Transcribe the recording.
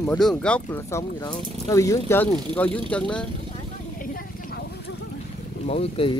Mỗi đứa một góc là xong gì đâu. Nó bị dướng chân, chị coi dướng chân đó. Mỗi cái kỳ.